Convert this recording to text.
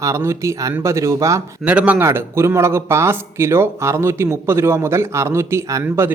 650 രൂപ. നെടുമങ്ങാട് കുരുമുളക് pass kilo 630 രൂപ മുതൽ 650